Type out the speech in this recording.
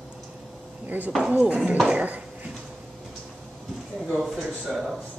There's a pool under there. You can go fix that up.